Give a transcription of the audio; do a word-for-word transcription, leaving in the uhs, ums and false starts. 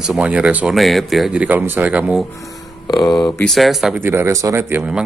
Semuanya resonate ya. Jadi kalau misalnya kamu uh, Pisces tapi tidak resonate ya memang.